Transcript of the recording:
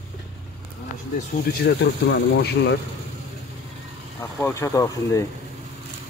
Mana shunday suvni ichida turibdi mana mashinalar. Ahvol chatoq shunday.